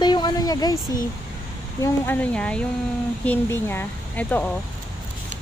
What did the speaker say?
Ito yung ano niya guys eh. Yung ano niya, yung hindi niya. Ito oh.